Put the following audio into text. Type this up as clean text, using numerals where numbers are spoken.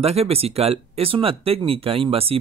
Sondaje vesical es una técnica invasiva.